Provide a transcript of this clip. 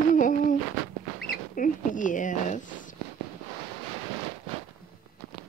Yes.